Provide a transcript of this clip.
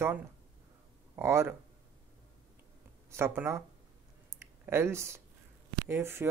Or Sapna. Else if you